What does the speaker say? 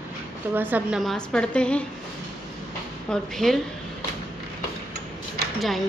तो बस अब नमाज़ पढ़ते हैं और फिर जाएंगे।